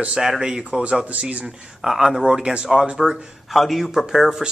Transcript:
Saturday, you close out the season on the road against Augsburg. How do you prepare for